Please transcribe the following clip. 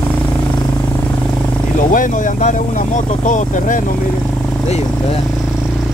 Y lo bueno de andar en una moto todoterreno, mire. Sí, hombre.